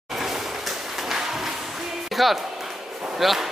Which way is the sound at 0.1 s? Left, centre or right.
Centre.